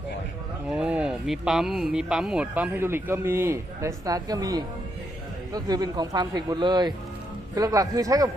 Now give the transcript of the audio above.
โอ้ มีปั๊ม มีปั๊มหมด ปั๊มไฮดรอลิกก็มีไดสตาร์ทก็มี ก็คือเป็นของฟาร์มเทคหมดเลย คือหลักๆคือใช้กับ